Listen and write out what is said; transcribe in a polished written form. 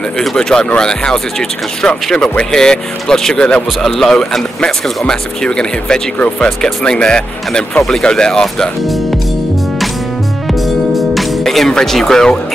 The Uber driving around the houses due to construction, but we're here. Blood sugar levels are low, and the Mexicans got a massive queue. We're going to hit Veggie Grill first, get something there, and then probably go there after. In Veggie Grill,